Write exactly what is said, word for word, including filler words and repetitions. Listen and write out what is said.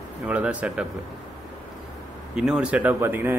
இவ்வளோ தான் செட்டப்பு. இன்னொரு செட்டப் பார்த்தீங்கன்னா.